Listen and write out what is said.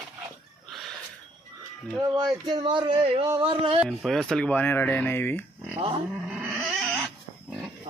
నేను పోయేస్తలకి బాగానే రెడీ అయినాయి ఇవి.